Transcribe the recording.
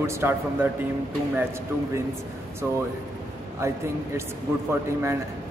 Good start from the team, 2 match, 2 wins. So I think it's good for team and.